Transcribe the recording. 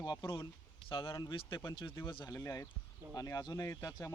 वापरून साधारण 20 ते 25 दिवस झालेले आहेत आणि अजूनही त्याच्या.